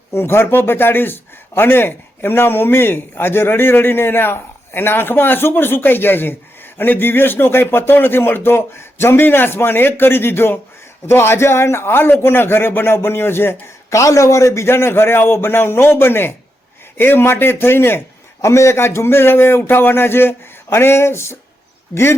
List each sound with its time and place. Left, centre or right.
0.1 s a man's voice: left
13.9 s a man's voice: left
18.4 s a man's voice: left